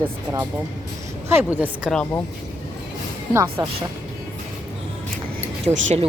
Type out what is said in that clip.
З крабом. Хай буде з крабом. На, Саша. Теща.